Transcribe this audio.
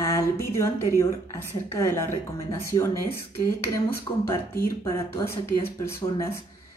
Al vídeo anterior acerca de las recomendaciones que queremos compartir para todas aquellas personas.